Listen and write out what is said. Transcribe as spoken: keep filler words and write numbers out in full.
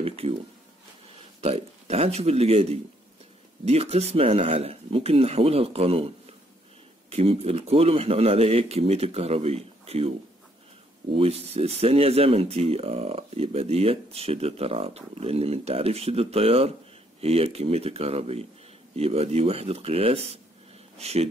بال Q. طيب تعال نشوف اللي جاية دي، دي قسمة يعني على، ممكن نحولها لقانون. كم... الكولوم إحنا قلنا عليه إيه؟ كمية الكهربية Q، والثانية زمن t، آه يبقى ديت شدة التيار على طول، لأن من تعريف شدة التيار هي كمية الكهربية، يبقى دي وحدة قياس شدة.